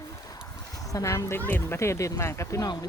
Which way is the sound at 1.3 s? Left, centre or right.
Left.